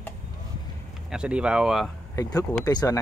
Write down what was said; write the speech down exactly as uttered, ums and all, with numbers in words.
Em sẽ đi vào hình thức của cái cây sườn này.